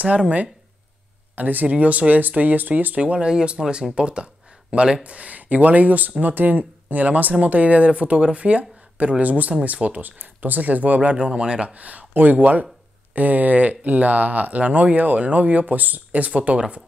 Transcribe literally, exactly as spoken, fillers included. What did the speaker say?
A decir yo soy esto y esto y esto, igual a ellos no les importa, ¿vale? Igual ellos no tienen ni la más remota idea de la fotografía, pero les gustan mis fotos. Entonces les voy a hablar de una manera. O igual eh, la, la novia o el novio pues es fotógrafo.